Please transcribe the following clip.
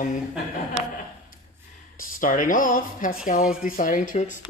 Starting off, Pascal is deciding to explore.